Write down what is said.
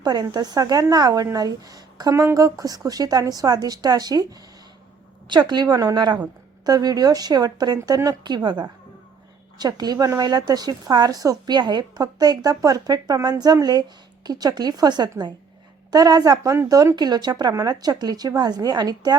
पर्यंत सगळ्यांना आवडणारी खमंग, खुसखुशीत आणि स्वादिष्ट अशी चकली बनवणार आहोत. तर व्हिडिओ शेवटपर्यंत नक्की बघा. चकली बनवायला तशी फार सोपी आहे, फक्त एकदा परफेक्ट प्रमाण जमले की चकली फसत नाही. तर आज आपण 2 किलोच्या प्रमाणात चकलीची भाजणी आणि त्या